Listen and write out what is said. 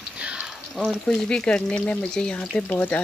और कुछ भी करने में मुझे यहाँ पे बहुत।